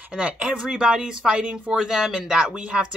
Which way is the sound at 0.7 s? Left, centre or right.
Centre.